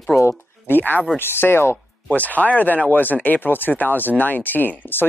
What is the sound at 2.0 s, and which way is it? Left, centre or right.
Speech, left.